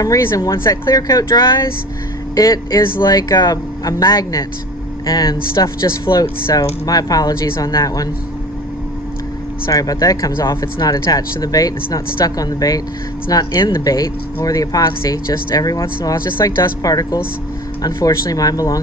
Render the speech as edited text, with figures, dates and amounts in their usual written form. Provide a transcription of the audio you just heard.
Reason, once that clear coat dries, it is like a magnet and stuff just floats. So my apologies on that one. Sorry about that. Comes off. It's not attached to the bait. It's not stuck on the bait. It's not in the bait or the epoxy. Just every once in a while, just like dust particles. Unfortunately, mine belong